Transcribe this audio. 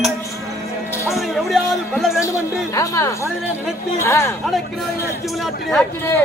அவனை எப்படியாவது கொல்ல வேண்டும் என்று மனதிலே நினைத்து நடக்கிறார்கள். நாட்டிலே.